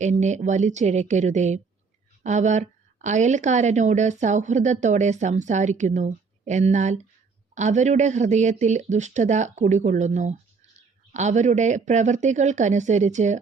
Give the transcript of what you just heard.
എന്നെ വലിച്ചിഴയ്ക്കരുതേ. അവർ അയൽക്കാരനോട് സൗഹൃദത്തോടെ സംസാരിക്കുന്നു, എന്നാൽ അവരുടെ ഹൃദയത്തിൽ ദുഷ്ടത കുടികൊള്ളുന്നു. അവരുടെ പ്രവൃത്തികൾക്കനുസരിച്ച്.